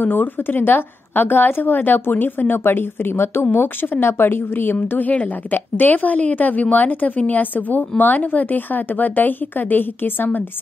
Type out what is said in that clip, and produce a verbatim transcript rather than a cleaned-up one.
ನೋಡುವುದರಿಂದ ಅಗಾಧವಾದ ಪುಣ್ಯವನ್ನು ಪಡೆಯುವಿರಿ ಮತ್ತು ಮೋಕ್ಷವನ್ನ ಪಡೆಯುವಿರಿ ಎಂದು ಹೇಳಲಾಗಿದೆ. ದೇವಾಲಯದ ವಿಮಾನದ ವಿನ್ಯಾಸವು ಮಾನವ ದೇಹ ಅಥವಾ ದೈಹಿಕ ದೇಹಕ್ಕೆ ಸಂಬಂಧಿಸಿದೆ.